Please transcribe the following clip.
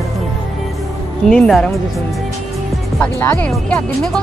नींद आ रहा मुझे सुन के। पगला गए हो क्या? दिन में कौन?